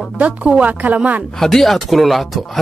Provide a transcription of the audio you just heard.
Dadku waa kalamaan. Haddii aad kululaato.